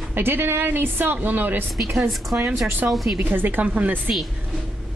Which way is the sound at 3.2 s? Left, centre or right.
Right.